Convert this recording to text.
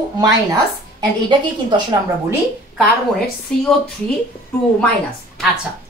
Minus, and এটাকেই কিন্তু আসলে আমরা বলি carbonate CO3 2-। আচ্ছা।